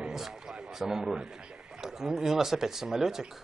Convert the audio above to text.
В самом ролике. Так, и у нас опять самолетик.